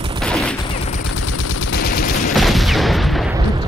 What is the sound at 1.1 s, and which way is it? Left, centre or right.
Machine gun, left.